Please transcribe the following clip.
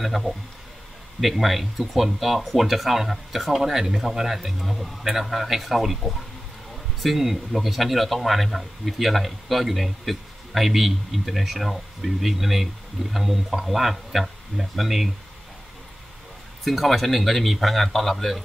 นะครับผม เด็กใหม่ทุกคนก็ควรจะเข้านะครับ จะเข้าก็ได้หรือไม่เข้าก็ได้ แต่จริงๆแล้วผมแนะนำให้เข้าดีกว่า ซึ่ง location ที่เราต้องมาในมหาวิทยาลัยก็อยู่ในตึก IB International Building นั่นเอง อยู่ทางมุมขวาล่างจาก map นั่นเอง ซึ่งเข้ามาชั้นหนึ่งก็จะมีพนักงานต้อนรับเลย